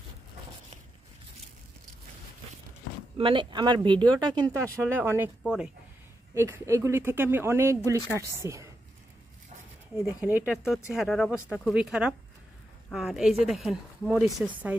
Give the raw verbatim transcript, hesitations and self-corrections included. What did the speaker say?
মানে আমার ভিডিওটা কিন্তু আসলে অনেক পরে, এগুলি থেকে আমি অনেকগুলি কাটছি। এই দেখেন, এটার তো চেহারার অবস্থা খুবই খারাপ। আর এই যে দেখেন মরিচের সাইজ।